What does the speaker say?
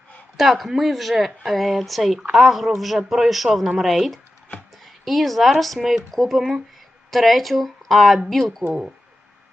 Так, ми вже цей агро вже пройшов нам рейд. І зараз ми купимо третю абілку.